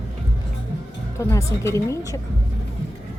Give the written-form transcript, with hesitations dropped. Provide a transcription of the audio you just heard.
Тонесенький ремінчик.